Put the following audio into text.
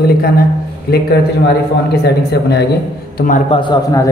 Click करना है। Click करते ही हमारी फ़ोन की सेटिंग से अपने आएगी तो हमारे पास ऑप्शन आ जाएगा।